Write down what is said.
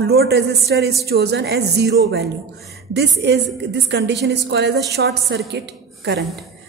Load resistor is chosen as zero value. This condition is called as a short circuit current.